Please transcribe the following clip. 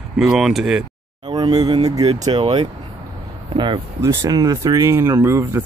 Move on to it. Now we're removing the good tail light. And I've loosened the three and removed the